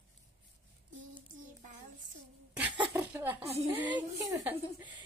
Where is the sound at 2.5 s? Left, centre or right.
Centre.